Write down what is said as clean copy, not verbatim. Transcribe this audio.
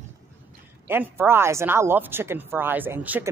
And fries, and I love chicken fries and chicken.